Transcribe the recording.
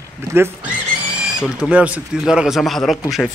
بتلف 360 درجه زي ما حضراتكم شايفين.